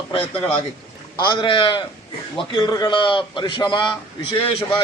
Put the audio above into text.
ಪ್ರಯತ್ನಗಳಾಗಿತ್ತು. ಆದರೆ ವಕೀಲರುಗಳ ಪರಿಶ್ರಮ ವಿಶೇಷವಾಗಿ.